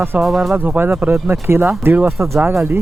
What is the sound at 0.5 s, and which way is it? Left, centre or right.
Speech, right.